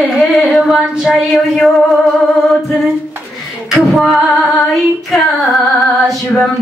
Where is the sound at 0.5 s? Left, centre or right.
Centre.